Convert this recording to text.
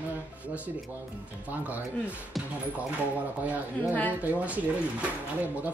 咧，如果撕裂嘅話，唔縫翻佢。我同你講過㗎啦，嗰日如果有啲地方撕裂得嚴重嘅話咧，冇得。